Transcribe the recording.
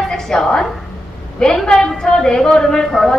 섹션. 왼발부터 네 걸음을 걸어.